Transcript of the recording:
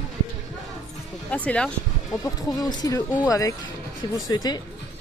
Assez large. On peut retrouver aussi le haut avec, si vous le souhaitez.